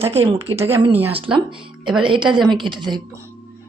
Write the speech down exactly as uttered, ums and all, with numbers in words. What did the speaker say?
এই মুটকিটাকে আমি নিয়ে আসলাম। এবার এটা দিয়ে আমি কেটে দেখব।